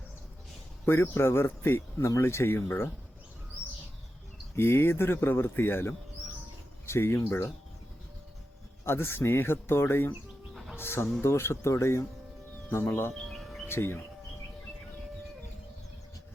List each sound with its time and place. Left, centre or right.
0.9 s speech: left
4.5 s speech: left
8.8 s speech: left
13.3 s a sound: centre
13.7 s speech: left